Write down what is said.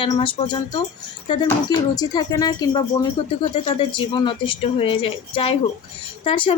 মাস পর্যন্ত তাদের মুখে রুচি থাকে না, কিংবা বমি করতে করতে তাদের জীবন অতিষ্ঠ হয়ে যায়। যাই হোক, তার স্বামী।